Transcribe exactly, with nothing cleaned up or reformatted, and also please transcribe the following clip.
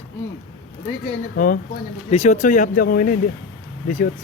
Hmm. Diretso yan. Oh. eighteen ya hapdi ako ini. eighteen.